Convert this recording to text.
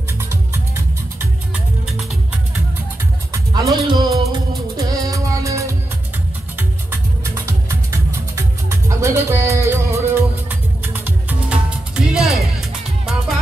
Àlóyìn lòun dé wálé. Àgbẹ̀dẹ́gbẹ̀ yọ̀ọ̀rẹ́ o. Sílẹ̀ bàbá.